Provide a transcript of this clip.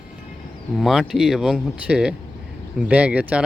মাটি এবং হচ্ছে ব্যাগে চারা।